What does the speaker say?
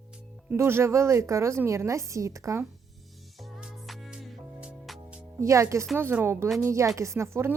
Дуже велика розмірна сітка. Якісно зроблені, якісна фурнітура.